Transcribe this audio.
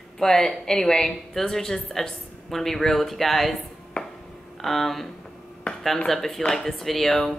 But anyway, those are just, I just want to be real with you guys. Thumbs up if you like this video.